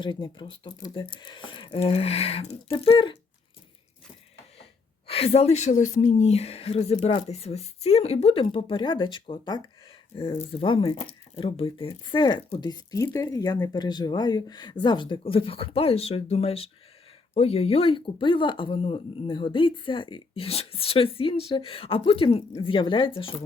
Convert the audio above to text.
Середнє просто буде. Тепер залишилось мені розібратись ось цим, і будемо по порядочку так з вами робити. Це кудись піде, я не переживаю. Завжди, коли покупаєш щось, думаєш: ой-ой-ой, купила, а воно не годиться, і щось інше. А потім з'являється, що